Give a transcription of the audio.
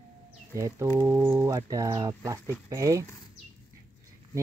yaitu ada plastik PE. Ini.